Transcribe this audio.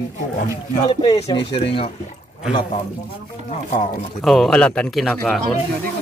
Kuan nga, sinisiring nga alatan. Nakaon na kita. Oo, alatan kinakaon.